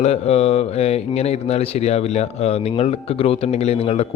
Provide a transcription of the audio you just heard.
ഇങ്ങനെ ഇരുന്നാൽ ശരിയാവില്ല, നിങ്ങൾക്ക് ഗ്രോത്ത് ഉണ്ടെങ്കിലേ നിങ്ങളുടെ